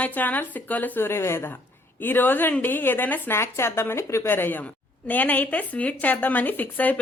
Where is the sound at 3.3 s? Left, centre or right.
Left.